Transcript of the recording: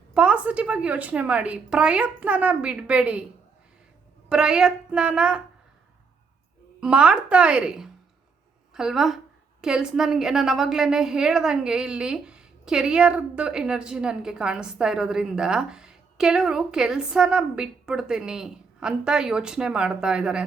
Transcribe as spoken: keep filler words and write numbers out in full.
Positive ಆಗಿ ಯೋಚನೆ ಮಾಡಿ, ಪ್ರಯತ್ನನ ಬಿಡಬೇಡಿ, ಪ್ರಯತ್ನನ ಮಾಡ್ತಾ ಇರಿ ಅಲ್ವಾ? ಕೆಲಸ ನನಗೆ ನಾನು ಅವಾಗಲೇ ಹೇಳ್ದಂಗೆ ಇಲ್ಲಿ ಕೆರಿಯರ್ದು ಎನರ್ಜಿ ನನಗೆ ಕಾಣಿಸ್ತಾ ಇರೋದ್ರಿಂದ ಕೆಲವರು ಕೆಲಸನ ಬಿಟ್ಬಿಡ್ತೀನಿ ಅಂತ ಯೋಚನೆ ಮಾಡ್ತಾ ಇದ್ದಾರೆ.